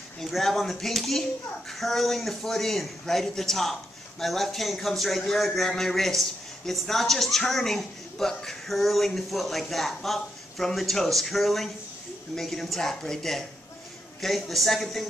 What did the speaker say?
And grab on the pinky, curling the foot in right at the top. My left hand comes right there, I grab my wrist. It's not just turning, but curling the foot like that. Up from the toes, curling and making him tap right there. Okay, the second thing